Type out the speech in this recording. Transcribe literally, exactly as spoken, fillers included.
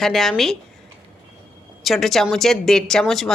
এখানে আমি ছোটো চামচের দেড় চামচ।